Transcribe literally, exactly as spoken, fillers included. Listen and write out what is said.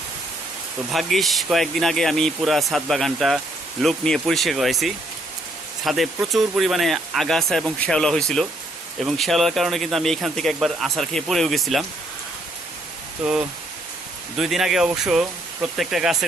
তো ভাগ্যিস কয়েকদিন আগে আমি পুরা ছাদ বাগানটা লোক নিয়ে পরিষ্কার করাইছি। ছাদে প্রচুর পরিমাণে আগাছা এবং শ্যাওলা হয়েছিল এবং শ্যাওলার কারণে কিন্তু আমি এখান থেকে একবার আছাড় খেয়ে পড়েও গেছিলাম। তো দুই দিন আগে অবশ্য প্রত্যেকটা গাছের।